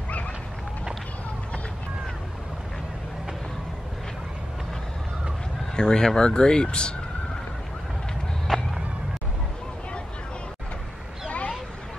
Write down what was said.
Here we have our grapes.